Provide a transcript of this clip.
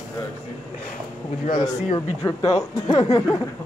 Would you rather see or be dripped out?